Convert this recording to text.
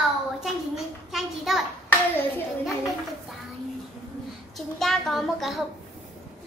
Trang trí thôi. Tôi giới thiệu cái này đi. Chúng ta có một cái hộp.